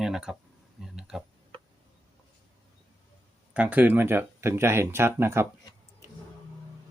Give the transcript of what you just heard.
เนี่ยนะครับเนี่ยนะครับ กลางคืนมันจะถึงจะเห็นชัดนะครับ